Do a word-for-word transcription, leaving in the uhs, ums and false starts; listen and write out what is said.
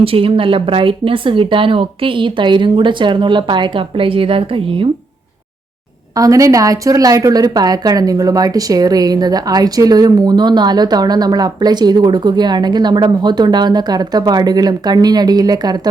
ചെയ്യും. നല്ല ബ്രൈറ്റ്നെസ് കിട്ടാനും ഒക്കെ ഈ തൈരും കൂടെ ചേർന്നുള്ള പാക്ക് അപ്ലൈ ചെയ്താൽ കഴിയും. അങ്ങനെ നാച്ചുറൽ ആയിട്ടുള്ളൊരു പാക്കാണ് നിങ്ങളുമായിട്ട് ഷെയർ ചെയ്യുന്നത്. ആഴ്ചയിൽ ഒരു മൂന്നോ നാലോ തവണ നമ്മൾ അപ്ലൈ ചെയ്ത് കൊടുക്കുകയാണെങ്കിൽ നമ്മുടെ മുഖത്തുണ്ടാകുന്ന കറുത്ത പാടുകളും കണ്ണിനടിയിലെ കറുത്ത